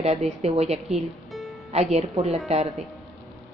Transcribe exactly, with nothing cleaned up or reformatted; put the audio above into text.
Desde Guayaquil, ayer por la tarde.